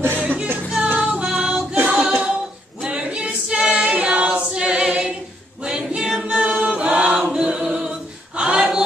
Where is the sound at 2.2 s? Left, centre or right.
Centre.